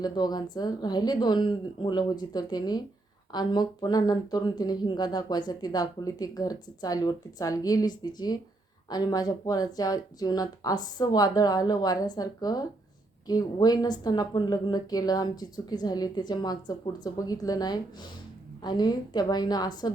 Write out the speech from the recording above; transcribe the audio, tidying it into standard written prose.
दोघांचं राहिले दोन मुलं होती तर त्यांनी. आणि मग पुन्हा नंतरून तिने हिंगा दाखवायचा ती दाखवली, ती घरचं चालीवरती चाल गेलीच तिची. आणि माझ्या पोराच्या जीवनात असं वादळ आलं वाऱ्यासारखं की वय नसताना पण लग्न केलं, आमची चुकी झाली, त्याच्या मागचं पुढचं बघितलं नाही. आणि त्या बाईनं असं.